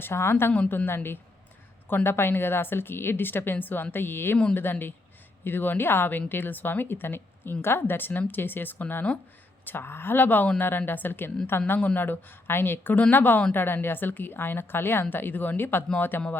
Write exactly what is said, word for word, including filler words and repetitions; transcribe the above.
ప్రశాంతంగా ఉంటుందండి. కొండపైన కదా, అసలుకి ఏ డిస్టర్బెన్స్ అంతా ఏమి ఉండదండి. ఇదిగోండి ఆ వెంకటేశ్వర స్వామి ఇతని. ఇంకా దర్శనం చేసేసుకున్నాను. చాలా బాగున్నారండి అసలుకి, ఎంత అందంగా ఉన్నాడు ఆయన. ఎక్కడున్నా బాగుంటాడండి అసలుకి, ఆయన కళే అంత. ఇదిగోండి పద్మావతి అమ్మవారు.